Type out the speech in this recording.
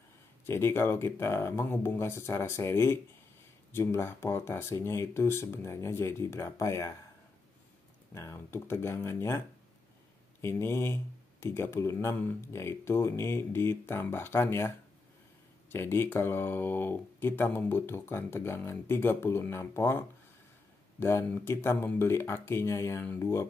Jadi kalau kita menghubungkan secara seri, jumlah voltasenya itu sebenarnya jadi berapa ya? Nah, untuk tegangannya ini 36, yaitu ini ditambahkan ya. Jadi kalau kita membutuhkan tegangan 36 volt dan kita membeli akinya yang